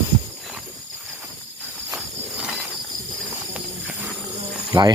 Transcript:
ไหล